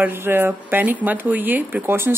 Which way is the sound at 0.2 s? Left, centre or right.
Right.